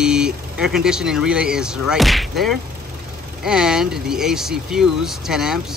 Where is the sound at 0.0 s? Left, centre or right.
Centre.